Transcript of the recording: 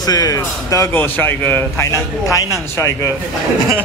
是德国帅哥，台南帅哥。